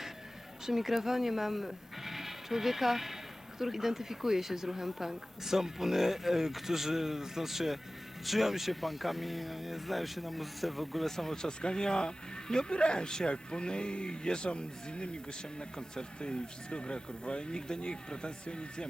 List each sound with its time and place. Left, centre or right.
0.6 s speech: centre
11.4 s speech: centre